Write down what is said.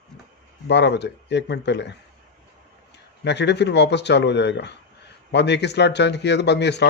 12 बजे 1 मिनट पहले। Next day फिर वापस चालू हो जाएगा। बाद में एक ही स्लॉट चेंज किया तो बाद में ये स्लॉट।